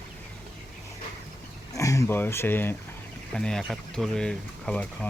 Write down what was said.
বয়সে এখানে ৭১-এর খাবার খাওয়া।